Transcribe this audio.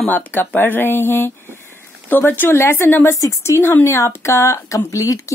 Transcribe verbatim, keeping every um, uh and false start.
हम आपका पढ़ रहे हैं। तो बच्चों, lesson number sixteen हमने आपका कंप्लीट किया।